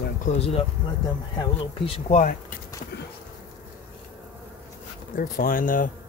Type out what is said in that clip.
I'm gonna close it up, let them have a little peace and quiet. They're fine though.